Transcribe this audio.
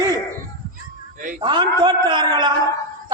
தான் தோற்றார்களா?